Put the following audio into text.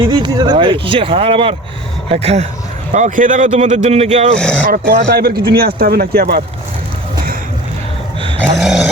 দিয়েছি। কিসের হাড় আবার? আবার খেয়ে দেখো, তোমাদের জন্য নাকি আরো আরো কড়া টাইপের কিছু নিয়ে আসতে হবে নাকি আবার?